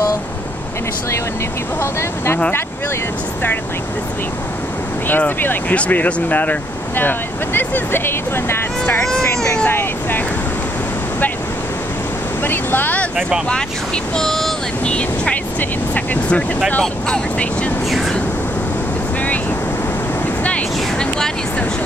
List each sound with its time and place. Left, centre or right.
1.8 s speech: left
5.0 s speech: left
9.0 s speech: centre
9.7 s speech: left
12.4 s speech: left
14.1 s speech: centre
14.9 s speech: centre
17.8 s speech: centre
20.4 s vehicle: left